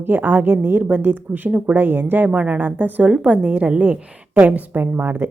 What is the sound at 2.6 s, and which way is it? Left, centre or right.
A woman's voice, right.